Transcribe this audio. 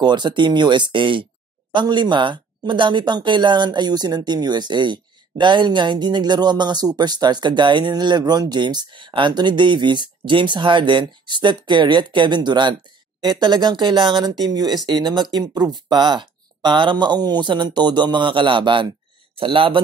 core sa Team USA. Panglima, madami pang kailangan ayusin ng Team USA. Dahil nga hindi naglaro ang mga superstars kagaya ni LeBron James, Anthony Davis, James Harden, Steph Curry at Kevin Durant. Eh talagang kailangan ng Team USA na mag-improve pa para maungusan ng todo ang mga kalaban. Sa laban